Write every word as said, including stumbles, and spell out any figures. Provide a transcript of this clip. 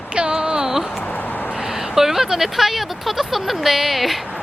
막혀. 얼마 전에 타이어도 터졌었는데.